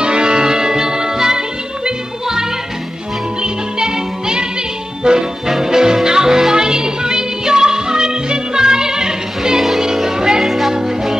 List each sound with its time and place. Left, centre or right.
0.0 s music: right
3.4 s music: right
10.4 s music: centre
10.7 s music: centre